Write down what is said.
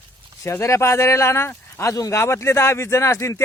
शेजाऱ्या पाजाऱ्याला आणा, अजून गावातले 10-20 जण असतील.